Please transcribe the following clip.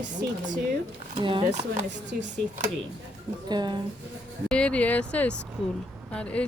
C2. Yeah. This one is 2C3. Okay. Area আছে school আর এই।